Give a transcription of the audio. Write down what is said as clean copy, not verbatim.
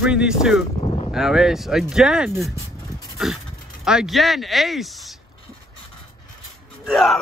Between these two. And now Ace again. Again, Ace.